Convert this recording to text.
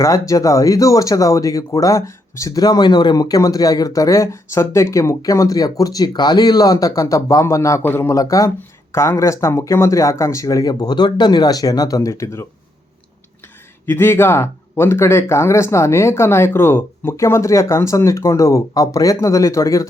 ರಾಜ್ಯದ 5 ವರ್ಷದ ಅವಧಿಗೆ ಕೂಡ ಸಿದ್ದರಾಮಯ್ಯನವರೇ ಮುಖ್ಯಮಂತ್ರಿ ಆಗಿರ್ತಾರೆ. ಸದ್ಯಕ್ಕೆ ಮುಖ್ಯಮಂತ್ರಿಯ ಕುರ್ಚಿ ಖಾಲಿ ಇಲ್ಲ ಅಂತಕ್ಕಂಥ ಬಾಂಬನ್ನು ಹಾಕೋದ್ರ ಮೂಲಕ ಕಾಂಗ್ರೆಸ್ನ ಮುಖ್ಯಮಂತ್ರಿ ಆಕಾಂಕ್ಷಿಗಳಿಗೆ ಬಹುದೊಡ್ಡ ನಿರಾಶೆಯನ್ನು ತಂದಿಟ್ಟಿದ್ರು. ಇದೀಗ ಒಂದು ಕಡೆ ಕಾಂಗ್ರೆಸ್ನ ಅನೇಕ ನಾಯಕರು ಮುಖ್ಯಮಂತ್ರಿಯ ಕನಸನ್ನಿಟ್ಕೊಂಡು ಆ ಪ್ರಯತ್ನದಲ್ಲಿ ತೊಡಗಿರ್ತ.